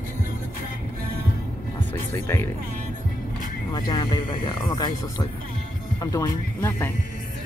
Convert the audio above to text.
My sweet, sweet baby. My giant baby back there. Oh my God, he's so sleepy. I'm doing nothing.